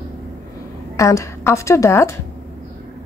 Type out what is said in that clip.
And after that,